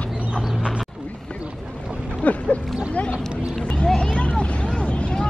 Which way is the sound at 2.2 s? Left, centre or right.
Left.